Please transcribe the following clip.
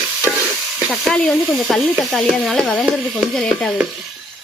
தக்காளி வந்து கொஞ்சம் கல் தக்காளி, அதனால வதங்குறது கொஞ்சம் லேட் ஆகுது.